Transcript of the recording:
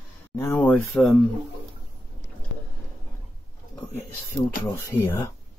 Now I've got to get this filter off here.